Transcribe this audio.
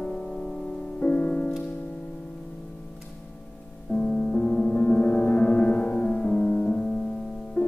(no speech)